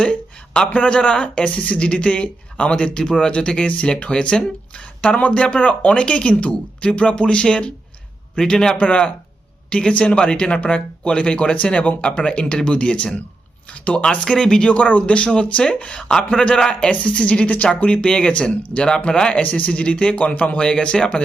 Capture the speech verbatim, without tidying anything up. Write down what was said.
আপনারা যারা এসএসসি জিডিতে আমাদের ত্রিপুরা রাজ্য থেকে সিলেক্ট হয়েছেন, তার মধ্যে আপনারা অনেকেই কিন্তু ত্রিপুরা পুলিশের রিটেনে আপনারা টিকেছেন বা রিটেন আপনারা কোয়ালিফাই করেছেন এবং আপনারা ইন্টারভিউ দিয়েছেন। তো আজকের এই ভিডিও করার উদ্দেশ্য হচ্ছে, আপনারা যারা এসএসসি জিডিতে চাকুরি পেয়ে গেছেন, যারা আপনারা এসএসসি জিডিতে কনফার্ম হয়ে গেছে আপনাদের।